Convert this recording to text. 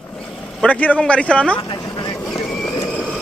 ওটা কিরকম গাড়ি চালানো?